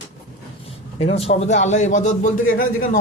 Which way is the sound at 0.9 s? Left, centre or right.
Left.